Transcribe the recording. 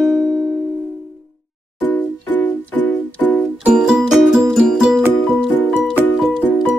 (no speech)